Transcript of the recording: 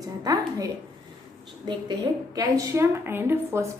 जाता है। देखते हैं calcium and phosphorus.